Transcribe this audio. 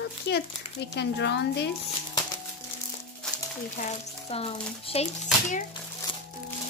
Cute. We can draw on this. We have some shapes here.